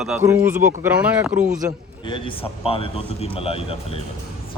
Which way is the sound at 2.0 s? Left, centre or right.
Centre.